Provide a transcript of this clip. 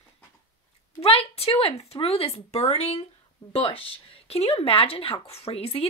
Right to him through this burning bush. Can you imagine how crazy